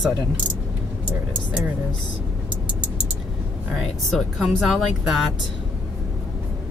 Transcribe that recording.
Sudden. There it is. There it is. All right, so it comes out like that.